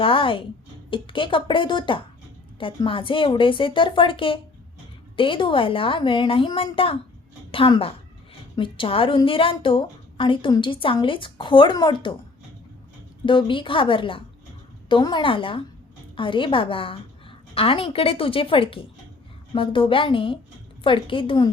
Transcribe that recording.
काय इतके कपडे धुता, त्यात माझे एवढेसे तर फडके, ते धुवायला वेळ नाही म्हणता. थांबा, मी चार उंदीर आणतो आणि तुमची चांगलीच खोड मोडतो. धोबी घाबरला. तो म्हणाला, अरे बाबा, आण इकडे तुझे फडके. मग धोब्याने फडके धुवून.